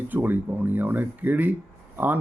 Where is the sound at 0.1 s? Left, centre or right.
Right.